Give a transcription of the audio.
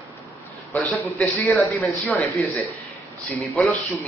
Por eso es que usted sigue las dimensiones, fíjese, si mi pueblo se